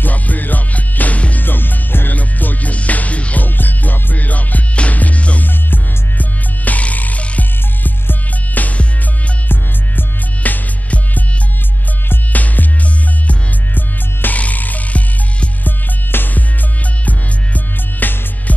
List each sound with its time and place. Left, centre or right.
0.0 s music: left
1.4 s music: left
2.1 s music: left
3.4 s music: left
5.5 s music: left
16.1 s music: left
18.0 s music: left